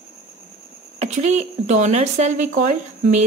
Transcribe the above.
Actually, donor cell we call